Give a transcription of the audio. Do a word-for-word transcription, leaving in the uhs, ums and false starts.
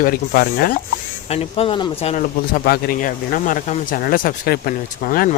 வரைக்கும் பாருங்கள். அண்ட் இப்போ தான் நம்ம சேனலை புதுசாக பார்க்குறீங்க அப்படின்னா மறக்காமல் சேனலை சப்ஸ்கிரைப் பண்ணி வச்சுக்கோங்க. அண்ட்.